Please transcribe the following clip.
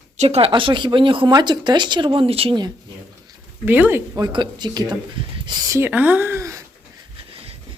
Чекай, а що, хіба не хоматик теж червоний чи ні? Нет. Білий? Ой, тільки там. А.